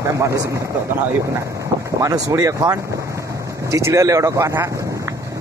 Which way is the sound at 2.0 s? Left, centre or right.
Right.